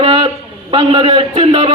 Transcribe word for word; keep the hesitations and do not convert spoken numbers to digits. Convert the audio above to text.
বাংলাদেশ জিন্দাবাদ।